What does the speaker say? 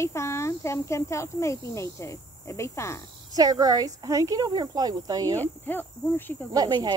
Be fine. Tell them come talk to me if you need to. It'll be fine. Sarah Grace, Hank, get over here and play with them. Yeah, tell, wonder if she go. Let me have.